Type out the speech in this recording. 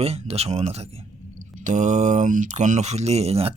যাওয়ার সম্ভাবনা থাকে। তো কর্ণফুলী।